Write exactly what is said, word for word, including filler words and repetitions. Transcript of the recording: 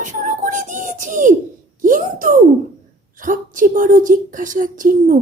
শুরু করে দিয়েছি। কিন্তু সবচেয়ে বড় জিজ্ঞাসার চিহ্ন।